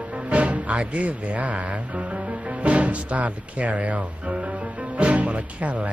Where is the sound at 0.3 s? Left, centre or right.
Right.